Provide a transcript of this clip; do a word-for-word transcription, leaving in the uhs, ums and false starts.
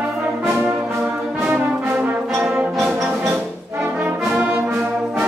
(no speech)